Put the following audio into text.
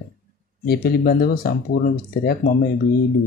ඒ පිළිබඳව සම්පූර්ණ විස්තරයක් මම මේ වීඩියෝ.